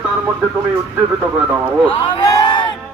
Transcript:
তার মধ্যে তুমি উজ্জীবিত করে দাও মাবুদ।